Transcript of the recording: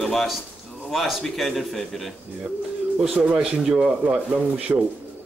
The last weekend in February. Yeah. What sort of racing do you like, long or short?